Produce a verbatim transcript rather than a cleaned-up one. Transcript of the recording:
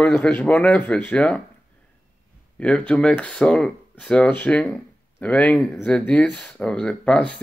It חשבון נפש, yeah? You have to make soul searching, weighing the deeds of the past.